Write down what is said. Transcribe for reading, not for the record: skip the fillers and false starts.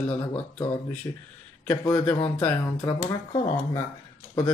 Da 14 che potete montare in un trapano a colonna.